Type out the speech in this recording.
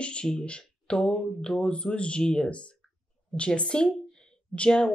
Dias, todos os dias. Dia sim, dia.